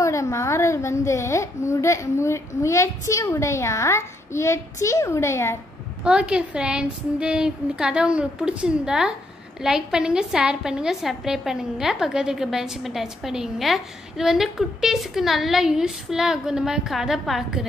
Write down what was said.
மாறல் வந்து முயற்சி உடையார் இயற்சி உடையார். Okay friends, இந்த கதை உங்களுக்கு பிடிச்சிருந்தா லைக் பண்ணுங்கள், ஷேர் பண்ணுங்கள், சப்ஸ்கிரைப் பண்ணுங்கள், பக்கத்துக்கு பெல் பட்டன் டச் பண்ணுங்க. இது வந்து குட்டீஸுக்கு நல்லா யூஸ்ஃபுல்லாக இருக்கும் இந்த மாதிரி கதை பார்க்குறது.